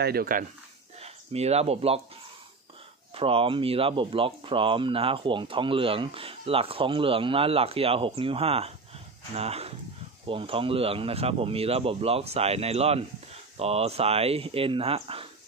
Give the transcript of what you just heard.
เดียวกัน มีระบบล็อก พร้อม มีระบบล็อกพร้อมนะฮะห่วงทองเหลือง หลักทองเหลืองนะ หลักยาว6 นิ้ว 5นะ ห่วงทองเหลืองนะครับผมมีระบบล็อกสายไนล่อน ต่อสายเอ็นนะฮะ